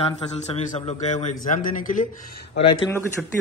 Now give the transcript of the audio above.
फैसल, समीर सब लोग गए हुए एग्जाम देने के लिए और I think उन लोग की छुट्टी।